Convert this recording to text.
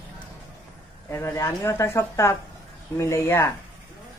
এবারে আমি ওটা সবটা মিলাইয়া।